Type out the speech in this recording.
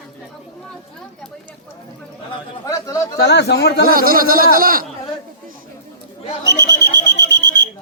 चला समोर चला, चला चला चला.